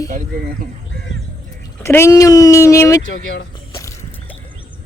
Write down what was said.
ക്രിഞ്ഞുണ്ണിനെ. നോക്കിയാ.